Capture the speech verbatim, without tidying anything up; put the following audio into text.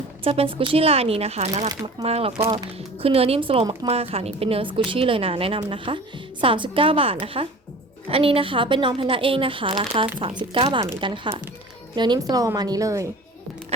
จะเป็นสกุชชี่ลายนี้นะคะน่ารักมากๆ แล้วก็คือเนื้อนิ่ม slow มากๆค่ะนี่เป็นเนื้อสกุชชี่เลยนะแนะนำนะคะ สามสิบเก้า บาทนะคะ อันนี้นะคะเป็นน้องแพนด้าเองนะคะ ราคา สามสิบเก้า บาทเหมือนกันค่ะ เนื้อนิ่ม slow มานี้เลย